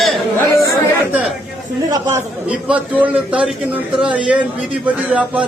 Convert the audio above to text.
27ನೇ ತಾರೀಕಿನ ನಂತರ ಏನ್ ಬೀದಿ ಬದಿ ವ್ಯಾಪಾರ.